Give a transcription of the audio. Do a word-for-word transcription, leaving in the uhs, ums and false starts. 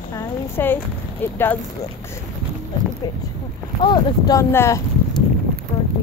As you say, it does look a little bit. Oh, they've done their rugby.